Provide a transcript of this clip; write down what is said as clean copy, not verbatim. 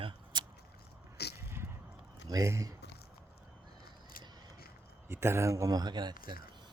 네. 있다라는 것만 확인했죠.